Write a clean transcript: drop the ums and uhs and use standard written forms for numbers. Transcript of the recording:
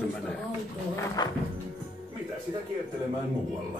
Menee. Mitä sitä kiertelemään muualla?